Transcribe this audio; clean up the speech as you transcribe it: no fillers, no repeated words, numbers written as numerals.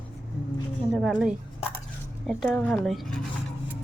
এটা ভালোই, এটাও ভালোই।